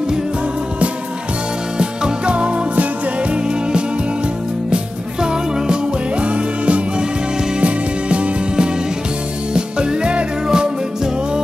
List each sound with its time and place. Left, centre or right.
1.8 s music: right
6.2 s music: right